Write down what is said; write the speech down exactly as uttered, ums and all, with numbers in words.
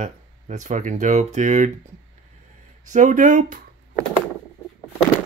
That's fucking dope, dude. So dope.